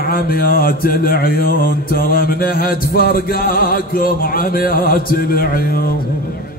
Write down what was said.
عميات العيون، ترى منها تفرقاكم عميات العيون.